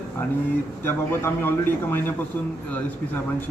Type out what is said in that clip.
आणि त्याबाबत आम्ही ऑलरेडी एका महिन्यापासून SP साहेबांशी.